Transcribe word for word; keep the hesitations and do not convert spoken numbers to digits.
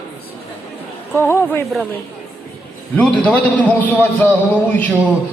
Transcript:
Кого вибрали? Люди, давайте будемо голосувати за головуючого.